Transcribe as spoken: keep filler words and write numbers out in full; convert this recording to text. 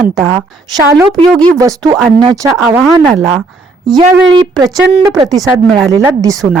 आणता शालोपयोगी वस्तू आणण्याच्या आवाहनाला यावेळी प्रचंड प्रतिसाद मिळालेला दिसून.